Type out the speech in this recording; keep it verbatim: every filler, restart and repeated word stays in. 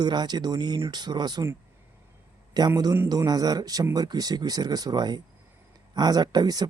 दोन्ही युनिट सुरू असून त्यामधून दोन हजार शंभर क्युसेक विसर्ग सुरू आहे. आज अठ्ठावीस.